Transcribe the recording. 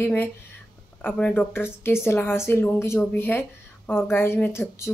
मैं अपने डॉक्टर की सलाह से लूँगी जो भी है। और गाइस मैं थक चुकी।